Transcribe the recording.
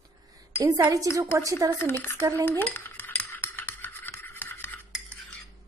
इन सारी चीज़ों को अच्छी तरह से मिक्स कर लेंगे।